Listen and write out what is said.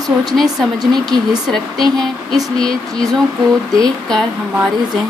सोचने समझने की हिस्स रखते हैं, इसलिए चीज़ों को देखकर हमारे ज़हन।